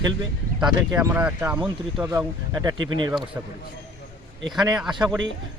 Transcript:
খেলবে, তাদেরকে আমরা একটা আমন্ত্রিত এবং একটা টিফিনের ব্যবস্থা করেছি। এখানে আশা করি।